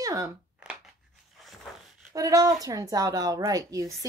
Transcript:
But it all turns out all right, you see.